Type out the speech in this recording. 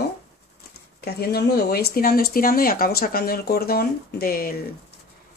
Que haciendo el nudo voy estirando, estirando y acabo sacando el cordón del.